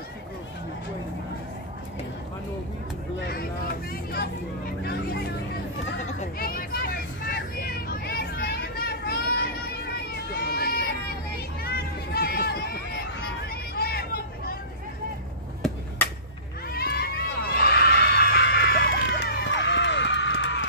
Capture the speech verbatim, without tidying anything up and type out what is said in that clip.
Too close to the equator, man. My Norwegian blood allows me to uh,